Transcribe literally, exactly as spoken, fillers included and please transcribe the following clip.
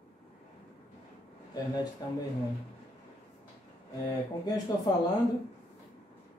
A internet está meio ruim. É, com quem eu estou falando?